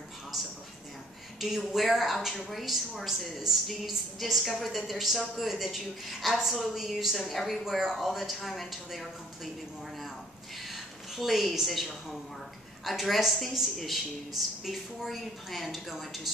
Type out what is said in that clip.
Impossible for them? Do you wear out your racehorses? Do you discover that they're so good that you absolutely use them everywhere all the time until they are completely worn out? Please, as your homework, address these issues before you plan to go into